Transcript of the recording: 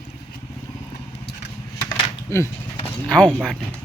เอาบาดนี่